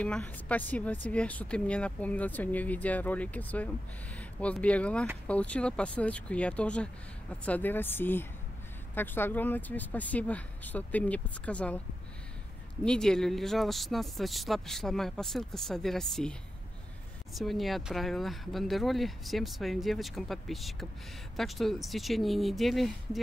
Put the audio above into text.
Спасибо тебе, что ты мне напомнила сегодня в видеоролике своем. Вот бегала, получила посылочку я тоже от Сады России. Так что огромное тебе спасибо, что ты мне подсказала. Неделю лежала, 16 числа пришла моя посылка с Сады России. Сегодня я отправила бандероли всем своим девочкам-подписчикам. Так что в течение недели.